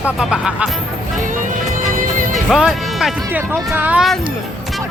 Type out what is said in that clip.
ปะปะปะอ่ะอ่ะ เฮ้ย 87 เท่ากัน